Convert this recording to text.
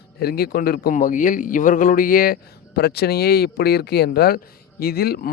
நெருங்கி கொண்டிருக்கும் வகையில் இவர்களுடைய பிரச்சனையே இப்படி இருக்குது என்றால் இதில்.